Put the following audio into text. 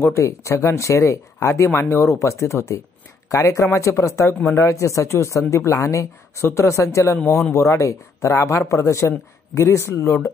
गोटे, छगन शेरे आदी मान्यवर उपस्थित होते. कार्यक्रमाचे प्रस्ताविक मंडळाचे सचिव संदीप लहाने, सूत्रसंचलन मोहन बोराडे तर आभार प्रदर्शन गिरीश.